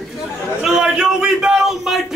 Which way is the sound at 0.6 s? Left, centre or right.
Centre.